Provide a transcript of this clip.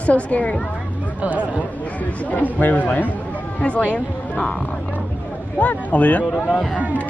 So scary. Alyssa. Wait, it was lame? It was lame. Aw. What? Aaliyah? Yeah.